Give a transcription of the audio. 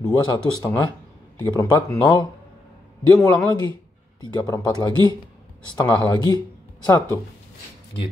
2, 1, setengah, 3/4, 0. Dia ngulang lagi. 3/4 lagi, setengah lagi, 1. Gitu.